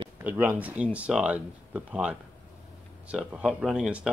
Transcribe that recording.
It runs inside the pipe. So for hot running and stuff.